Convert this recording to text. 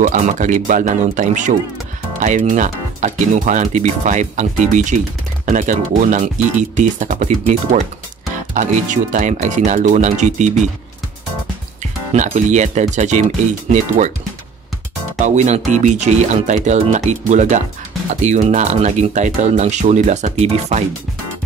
Ang makaribal na noontime show. Ayon nga at kinuha ng TV5 ang TVJ na nagkaroon ng EET sa Kapatid Network. Ang It's Showtime ay sinalo ng GTV na affiliated sa GMA Network. Bawi ng TVJ ang title na Eat Bulaga at iyon na ang naging title ng show nila sa TV5.